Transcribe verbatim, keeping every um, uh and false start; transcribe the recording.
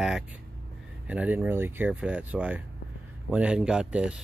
Back, and I didn't really care for that, so I went ahead and got this.